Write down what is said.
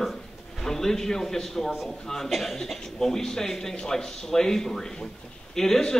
Religio-historical context. When we say things like slavery, it isn't